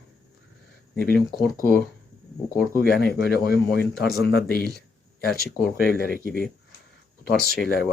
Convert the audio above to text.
Ne bileyim korku. Bu korku yani böyle oyun oyun tarzında değil. Gerçek korku evleri gibi bu tarz şeyler var.